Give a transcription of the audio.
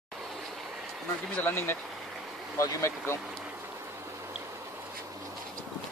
Give me the landing net while you make the film.